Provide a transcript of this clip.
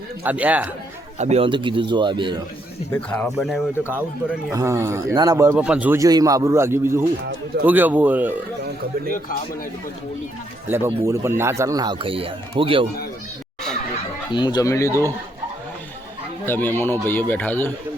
આ બે તો કીધું જો આ બે. ભાઈ, ખાવા બનાવ્યું હોય તો ખાવું જ પડે ને યાર. હા, ના ના, બરોબર, પણ જોજો એમાં આબરૂ રાખજો. બીજું શું કેવું બોલ? તમને ખબર નહીં. એટલે પણ બોલ પણ ના ચાલે ને. હા, કઈ યાર, શું કેવું? હું જમી લીધું. તમે મહેમાનો ભાઈઓ બેઠા છે.